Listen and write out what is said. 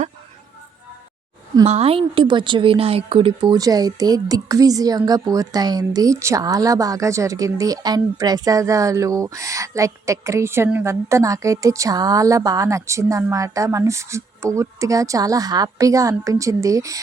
మా ఇంటి బొజ్జ వినాయకుడి పూజ అయితే దిగ్విజయంగా పూర్తయింది. చాలా బాగా జరిగింది. అండ్ ప్రసాదాలు, లైక్ డెకరేషన్ ఇవంతా నాకైతే చాలా బాగా నచ్చిందనమాట. మనస్ఫూర్తిగా చాలా హ్యాపీగా అనిపించింది.